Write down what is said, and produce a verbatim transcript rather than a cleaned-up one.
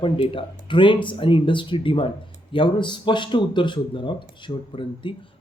आपण data, trends आणि industry demand यावरून स्पष्ट उत्तर शोधणार आहोत. शेवटपर्यंत.